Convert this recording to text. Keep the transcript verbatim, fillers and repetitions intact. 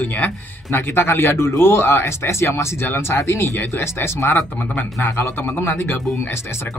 Nah, kita akan lihat dulu uh, S T S yang masih jalan saat ini, yaitu S T S Maret, teman-teman. Nah, kalau teman-teman nanti gabung S T S.